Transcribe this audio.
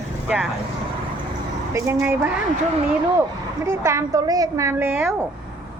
จ้ะ เป็นยังไงบ้างช่วงนี้ลูก ไม่ได้ตามตัวเลขนานแล้ว